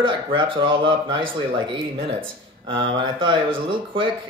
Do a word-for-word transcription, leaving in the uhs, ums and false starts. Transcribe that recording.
Burdock wraps it all up nicely at like eighty minutes. Um, and I thought it was a little quick.